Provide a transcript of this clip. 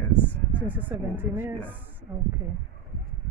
Since the 17 years? Yes. Okay.